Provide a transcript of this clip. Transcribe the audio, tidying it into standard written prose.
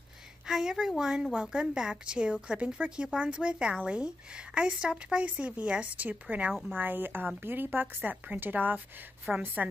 Hi everyone, welcome back to Clipping for Coupons with Allie. I stopped by CVS to print out my Beauty Bucks that printed off from